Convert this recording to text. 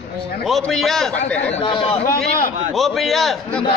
OPS OPS.